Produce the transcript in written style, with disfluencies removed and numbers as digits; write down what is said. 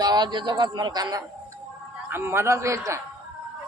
आवाज येतो का तुम्हाला काना? आम्ही मलाच येत नाही.